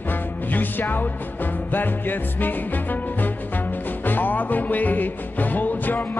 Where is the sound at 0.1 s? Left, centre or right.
Left.